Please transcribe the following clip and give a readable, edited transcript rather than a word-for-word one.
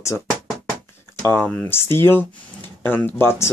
steel, but